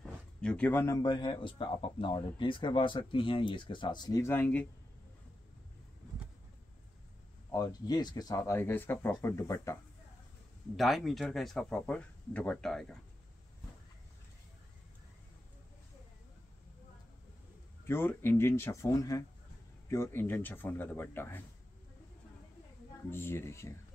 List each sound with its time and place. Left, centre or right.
0.0 s a man's voice: centre
7.5 s speech: centre
10.8 s speech: centre
17.8 s speech: centre
23.0 s speech: centre